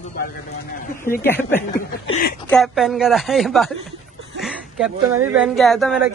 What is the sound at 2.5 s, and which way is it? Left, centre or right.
A woman's voice, centre.